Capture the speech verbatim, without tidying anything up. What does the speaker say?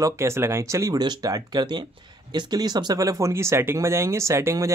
Lock कैसे लगाएं। चलिए वीडियो स्टार्ट करते हैं। इसके लिए सबसे पहले फ़ोन की सेटिंग में जाएंगे। सेटिंग में।